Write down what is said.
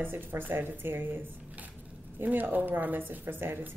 Message for Sagittarius. Give me an overall message for Sagittarius.